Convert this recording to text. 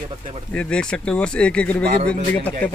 ये देख सकते हो व्यूअर्स, 1-1 रुपए की बिंदी के पत्ते।